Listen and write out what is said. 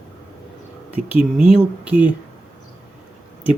Такі мілкі.